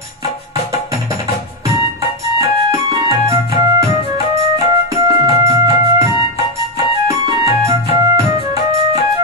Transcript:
(no speech)